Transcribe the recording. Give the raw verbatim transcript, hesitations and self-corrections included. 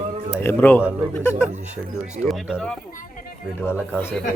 Life వాళ్ళు busy busy షెడ్యూల్స్తో ఉంటారు. వీటి వల్ల కాసేపు.